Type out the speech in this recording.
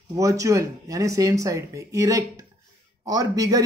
Virtual यानी same side पे, erect और बिगर।